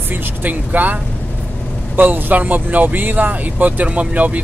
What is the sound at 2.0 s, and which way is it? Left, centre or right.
Speech, right.